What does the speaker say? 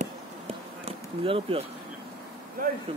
50 rupiah.